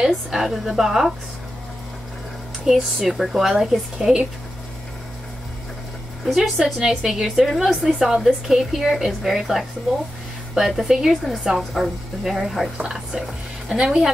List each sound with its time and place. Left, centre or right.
0.0 s a woman's voice: centre
2.6 s a woman's voice: centre
4.0 s a woman's voice: centre
6.2 s a woman's voice: centre
10.9 s a woman's voice: centre
12.7 s a woman's voice: centre